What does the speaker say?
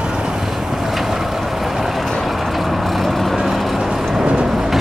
(no speech)